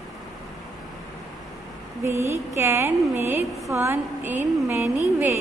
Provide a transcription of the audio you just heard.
We can make fun in many ways.